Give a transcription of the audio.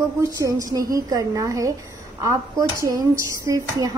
कुछ चेंज नहीं करना है, आपको चेंज सिर्फ यहाँ।